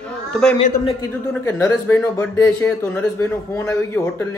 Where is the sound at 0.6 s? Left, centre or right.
Left.